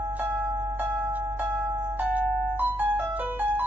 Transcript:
(no speech)